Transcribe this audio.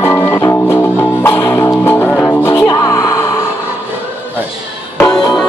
All right.